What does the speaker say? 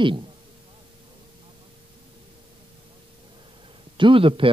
Do the